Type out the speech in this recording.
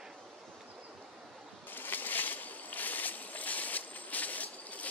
(no speech)